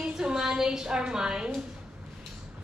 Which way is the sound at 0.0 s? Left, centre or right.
Centre.